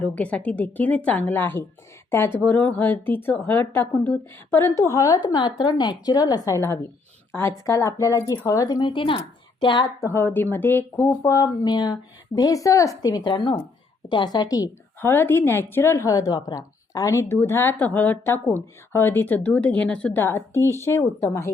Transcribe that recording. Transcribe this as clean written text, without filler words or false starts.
आरोग्यासाठी देखील चांगला आहे. त्याचबरोबर हळद टाकून दूध, परंतु हळद मात्र नॅचरल असायला हवी. आजकाल आपल्याला जी हळद मिळते ना, त्या हळदीमध्ये खूप भेसळ असते मित्रांनो. त्यासाठी हळद ही नॅचरल हळद वापरा आणि दुधात हळद टाकून हळदीचं दूध घेणंसुद्धा अतिशय उत्तम आहे.